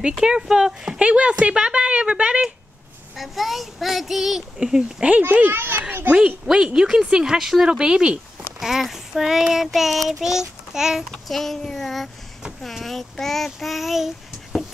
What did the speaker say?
Be careful. Hey, Will, say bye-bye, everybody. Bye-bye, buddy. Hey, wait. Wait, wait. You can sing Hush Little Baby. Hush little baby, bye-bye.